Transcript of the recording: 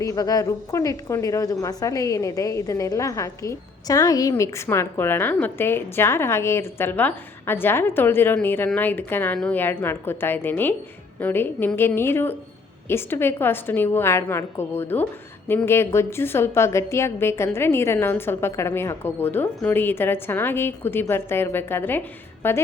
ಇವಾಗ ರುಬ್ಕೊಂಡು ಇಟ್ಕೊಂಡಿರೋದು ಮಸಾಲೆ ಏನಿದೆ ಇದನ್ನೆಲ್ಲ ಹಾಕಿ ಚೆನ್ನಾಗಿ ಮಿಕ್ಸ್ ಮಾಡ್ಕೊಳ್ಳೋಣ. ಮತ್ತು ಜಾರ್ ಹಾಗೆ ಇರುತ್ತಲ್ವ, ಆ ಜಾರು ತೊಳೆದಿರೋ ನೀರನ್ನು ಇದಕ್ಕೆ ನಾನು ಆ್ಯಡ್ ಮಾಡ್ಕೋತಾ ಇದ್ದೀನಿ. ನೋಡಿ, ನಿಮಗೆ ನೀರು ಎಷ್ಟು ಬೇಕೋ ಅಷ್ಟು ನೀವು ಆ್ಯಡ್ ಮಾಡ್ಕೋಬೋದು. ನಿಮಗೆ ಗೊಜ್ಜು ಸ್ವಲ್ಪ ಗಟ್ಟಿಯಾಗಿ ಬೇಕಂದರೆ ನೀರನ್ನು ಒಂದು ಸ್ವಲ್ಪ ಕಡಿಮೆ ಹಾಕೋಬೋದು. ನೋಡಿ, ಈ ಥರ ಚೆನ್ನಾಗಿ ಕುದಿ ಬರ್ತಾ ಇರಬೇಕಾದ್ರೆ ಪದೇ.